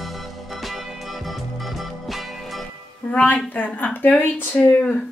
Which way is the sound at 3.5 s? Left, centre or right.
Left.